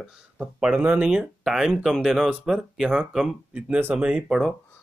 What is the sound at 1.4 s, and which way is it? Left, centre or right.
Speech, centre.